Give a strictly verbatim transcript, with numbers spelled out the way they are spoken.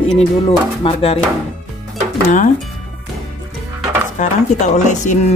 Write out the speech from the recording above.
Ini dulu margarin. Nah, sekarang kita olesin.